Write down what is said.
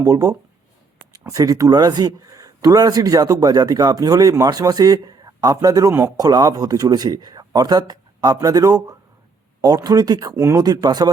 বলবো, সেটি তুলারাশি। তুলারাশির জাতক বা জাতিকা আপনি হলে মার্চ মাসে আপনাদেরও মোক্ষ লাভ হতে চলেছে, অর্থাৎ আপনাদেরও অর্থনৈতিক উন্নতির পাশাপাশি।